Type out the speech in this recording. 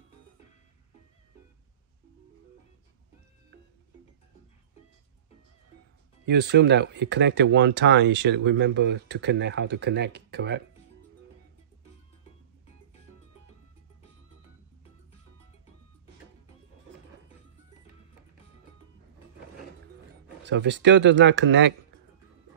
You assume that you connected one time, you should remember to connect how to connect, correct? So if it still does not connect,